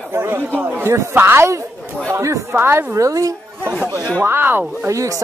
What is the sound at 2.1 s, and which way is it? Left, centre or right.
Speech, right.